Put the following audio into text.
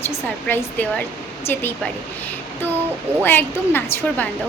কিছু সারপ্রাইজ দেওয়ার যেতেই পারে। তো ও একদম নাছোড়বান্দা।